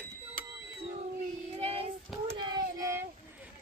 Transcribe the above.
Iubire, spune-le.